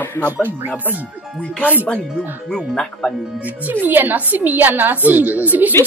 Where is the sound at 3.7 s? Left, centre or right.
Right.